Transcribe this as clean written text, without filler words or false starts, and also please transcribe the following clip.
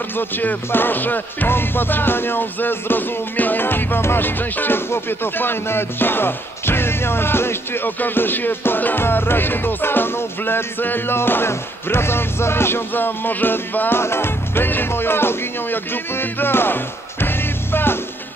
Bardzo cię proszę. On patrzy na nią ze zrozumieniem, kiwa. Masz szczęście, chłopie, to fajna dziwa. Czy miałem szczęście, okaże się potem. Na razie do Stanów lecę lotem. Wracam za miesiąc, a może dwa. Będzie moją boginią, jak dupy da.